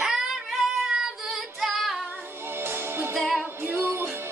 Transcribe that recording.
I'd rather die without you.